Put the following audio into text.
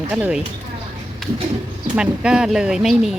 ก็เลยไม่มี